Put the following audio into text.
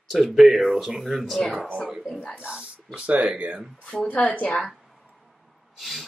It says beer or something, doesn't it? Yeah, something like that. Say it again. 伏特加。